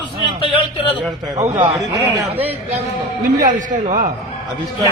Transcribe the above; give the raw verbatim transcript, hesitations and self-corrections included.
ಅಂತ ಹೇಳ್ತಿರೋದು. ಹೌದಾ? ನಿಮ್ಗೆ ಅದು ಇಷ್ಟ ಇಲ್ವಾ? ಅದಿಷ್ಟ.